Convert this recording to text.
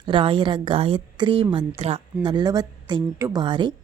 ರಾಯರ ಗಾಯತ್ರಿ ಮಂತ್ರ 48 ಬಾರಿ.